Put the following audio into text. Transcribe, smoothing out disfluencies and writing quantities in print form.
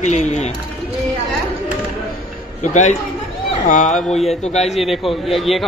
के लिए नहीं है। तो गाइस हाँ वही है। तो गाइस ये देखो, ये।